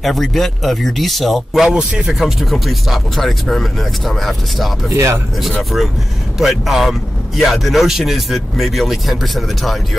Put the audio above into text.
Every bit of your decel. Well, we'll see if it comes to a complete stop. We'll try to experiment the next time I have to stop if there's enough room. But yeah, the notion is that maybe only 10% of the time do you